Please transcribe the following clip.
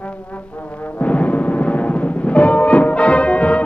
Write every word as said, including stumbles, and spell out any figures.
(no speech)